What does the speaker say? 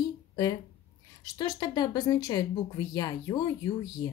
И, Э. Что ж тогда обозначают буквы Я, Ё, Ю, Е?